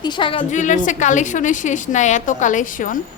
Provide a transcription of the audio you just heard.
তিশা জুয়েলার্সের কালেকশনের শেষ নাই, এত কালেকশন।